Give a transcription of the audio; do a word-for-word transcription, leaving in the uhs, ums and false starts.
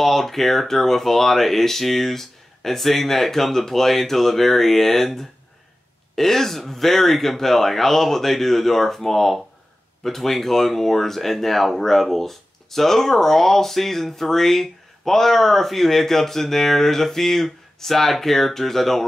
Flawed character with a lot of issues, and seeing that come to play until the very end is very compelling. I love what they do to Darth Maul between Clone Wars and now Rebels. So overall, Season three, while there are a few hiccups in there, there's a few side characters I don't